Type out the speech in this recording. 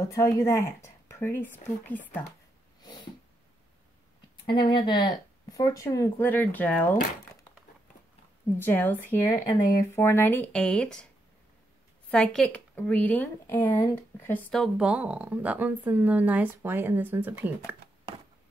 I'll tell you that. Pretty spooky stuff. And then we have the Fortune Glitter Gels here, and they are $4.98. Psychic Reading and Crystal Ball. That one's in the nice white, and this one's a pink.